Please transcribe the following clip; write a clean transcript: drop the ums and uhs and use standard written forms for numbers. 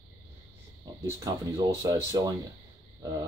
This company is also selling.